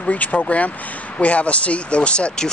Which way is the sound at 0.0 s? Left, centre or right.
Left.